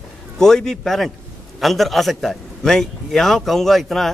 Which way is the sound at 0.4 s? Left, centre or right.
Centre.